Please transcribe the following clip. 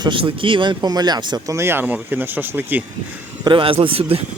Шашлики, він помилявся, то не ярмарки, не шашлики. Привезли сюди.